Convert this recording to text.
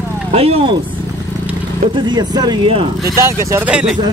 Ahí vamos. Ustedes ya saben ya. De tanque se ordene.